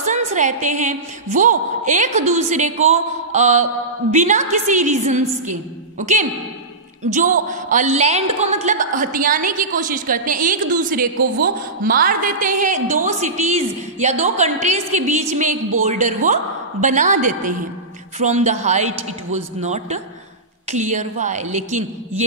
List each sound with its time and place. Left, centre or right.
0.0 s a woman's voice: centre
7.4 s a woman's voice: right